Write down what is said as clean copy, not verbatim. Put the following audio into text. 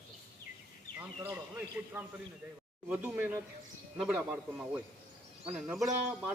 કામ કરાવડો, અમે ખુદ કામ કરીને જ આવ્યા. વધુ મહેનત નબળા બાળકોમાં હોય અને નબળા બાળકો.